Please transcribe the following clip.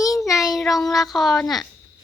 ในโรงละครอะ